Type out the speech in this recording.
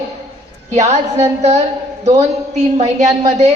की आज नंतर 2-3 महिन्यांमध्ये.